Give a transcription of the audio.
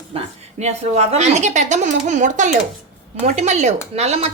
నేను అసలు వదలను. అందుకే పెద్దమ్మ మొహం ముడతలు లేవు, మొటిమలు లేవు, నల్ల.